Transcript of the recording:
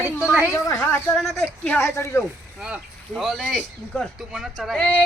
તો નહીં. હા, ચડે ના કઈ હા ચડી જવું. હા, હવે લે. કર. તું મને ચડાય. એ.